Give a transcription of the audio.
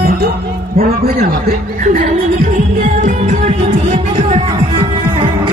ᱵᱟᱝ ᱫᱚ ᱦᱚᱲ ᱵᱟᱠᱚ ᱦᱮᱡ ᱧᱟᱢ ᱛᱮ? ᱵᱷᱟᱹᱜᱤ ᱴᱷᱤᱠᱟᱹ ᱢᱮ ᱠᱩᱲᱤ ᱪᱮᱫ ᱮᱢ ᱠᱚᱲᱟ ᱠᱟᱱ᱾